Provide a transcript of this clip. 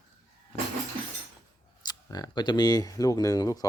ก็จะมีลูกหนึ่งลูกส